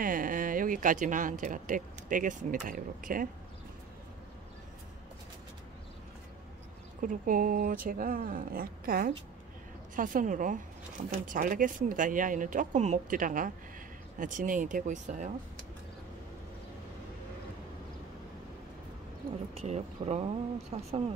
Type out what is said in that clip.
여기까지만 제가 떼겠습니다. 이렇게. 그리고 제가 약간 사선으로 한번 자르겠습니다. 이 아이는 조금 목질화가 진행이 되고 있어요. 이렇게 옆으로 사선으로.